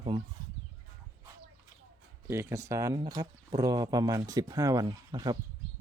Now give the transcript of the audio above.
ผม เอกสารนะครับ รอประมาณ 15 วันนะครับ